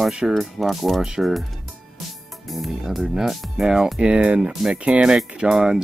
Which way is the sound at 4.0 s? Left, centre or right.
Right.